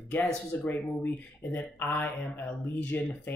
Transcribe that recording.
Guest was a great movie. And then I Am a Legion.